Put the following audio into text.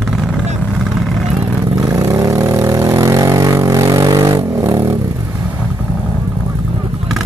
(no speech)